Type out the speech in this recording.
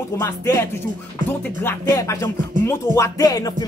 Montre w mastè, toujou donte gratè, pa janm montre w atè nan.